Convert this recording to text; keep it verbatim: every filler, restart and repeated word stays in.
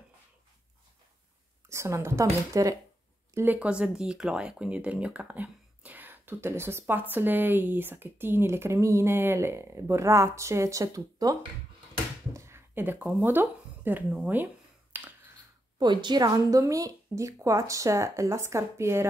Sono andata a mettere le cose di Chloe, quindi del mio cane. Tutte le sue spazzole, i sacchettini, le cremine, le borracce, c'è tutto. Ed è comodo per noi. Poi girandomi di qua c'è la scarpiera.